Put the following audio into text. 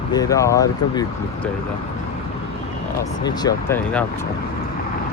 Diğeri harika büyüklükteydi. Aslında hiç yoktan iyi, ne yapacağım?